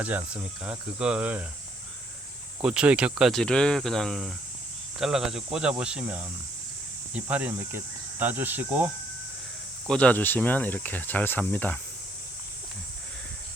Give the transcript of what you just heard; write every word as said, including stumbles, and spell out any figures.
하지 않습니까? 그걸 고추의 곁가지를 그냥 잘라 가지고 꽂아 보시면 이파리 몇 개 따주시고 꽂아 주시면 이렇게 잘 삽니다.